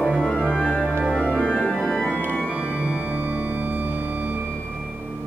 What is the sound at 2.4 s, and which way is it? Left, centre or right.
Music, right.